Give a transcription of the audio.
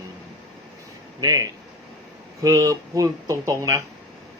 นี่ คือพูดตรงๆนะ